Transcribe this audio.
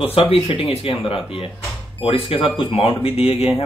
तो सभी फिटिंग इसके अंदर आती है और इसके साथ कुछ माउंट भी दिए गए हैं।